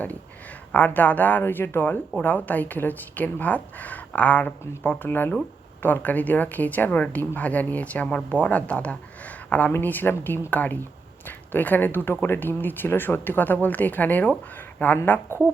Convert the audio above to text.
আর দাদা আর ওই যে ডল, ওরাও তাই খেলো, চিকেন ভাত আর পটল আলুর তরকারি দিয়ে ওরা খেয়েছে। আর ওরা ডিম ভাজা নিয়েছে, আমার বর আর দাদা। আর আমি নিয়েছিলাম ডিম কারি। তো এখানে দুটো করে ডিম দিচ্ছিলো। সত্যি কথা বলতে এখানেরও রান্না খুব।